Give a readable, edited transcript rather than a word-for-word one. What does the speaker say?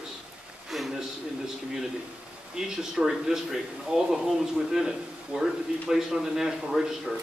In this community. Each historic district and all the homes within it, were it to be placed on the National Register,